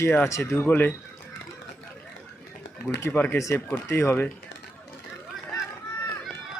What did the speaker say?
আছে 2 গোলে, গোলকিপারকে সেভ করতেই হবে।